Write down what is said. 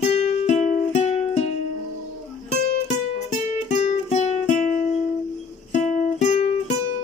(no speech)